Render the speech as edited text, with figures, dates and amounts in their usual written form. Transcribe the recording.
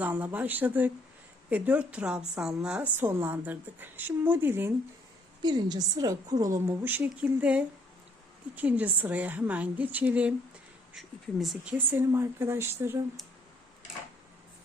Trabzanla başladık ve 4 trabzanla sonlandırdık. Şimdi modelin birinci sıra kurulumu bu şekilde. İkinci sıraya hemen geçelim. Şu ipimizi keselim arkadaşlarım.